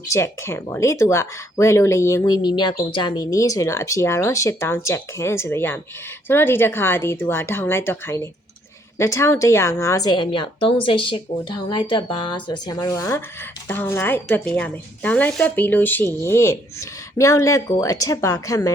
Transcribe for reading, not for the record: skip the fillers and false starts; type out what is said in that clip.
ကျပ်ခန့်ပေါ့လေ။သူကဝယ်လို့လျင်ငွေမည်မျှကုန်ကျမည်နည်းဆိုရင်တော့အဖြေကတော့80000ကျပ်ခန့်ဆိုပြီးရမယ်ဆိုတော့ဒီတစ်ခါဒီသူကဒေါင်လိုက်တွက်ခိုင်းတယ်2150အမြောက်38ကိုဒေါင်လိုက်တွက်ပါဆိုတော့ဆရာမတို့ကဒေါင်လိုက်တွက်ပေးရမယ်။ဒေါင်လိုက်တွက်ပြီးလို့ရှိရင်မြောက်လက်ကိုအထက်ပါခန့်မှန်း